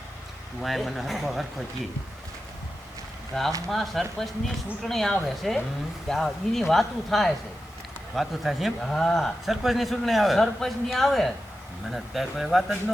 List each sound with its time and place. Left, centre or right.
0.6 s a man's voice: centre
3.7 s a man's voice: centre